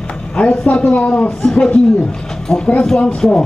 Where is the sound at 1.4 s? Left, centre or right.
Centre.